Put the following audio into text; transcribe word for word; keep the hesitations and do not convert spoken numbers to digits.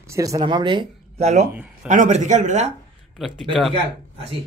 Si eres tan amable, Lalo. Ah, no, vertical, ¿verdad? Practicar. Vertical, así.